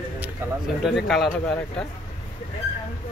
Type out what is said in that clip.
সিমটার colour হবে আর একটা।